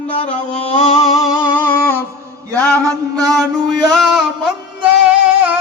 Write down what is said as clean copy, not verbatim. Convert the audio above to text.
আওয়াজ, ইয়া হান্নানু ইয়া মান্নান।